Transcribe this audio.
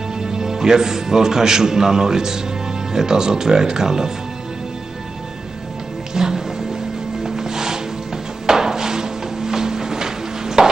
Եվ որքան շուտ նա նորից հետազոտվի, այդքան լավ։ Լավ։